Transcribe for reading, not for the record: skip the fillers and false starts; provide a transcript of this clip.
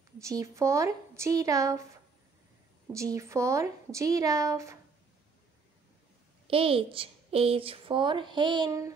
G for giraffe, G for giraffe. H, H for hen.